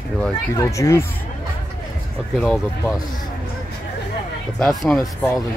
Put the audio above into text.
You like Beetlejuice? Look at all the busts. The best one is Spalding.